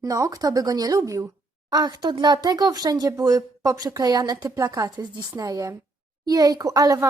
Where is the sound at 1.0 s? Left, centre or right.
Right.